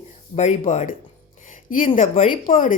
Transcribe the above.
வழிபாடு. இந்த வழிபாடு.